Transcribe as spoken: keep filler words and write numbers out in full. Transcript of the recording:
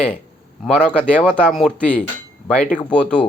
మరొక దేవతామూర్తి బయటకు పోతూ.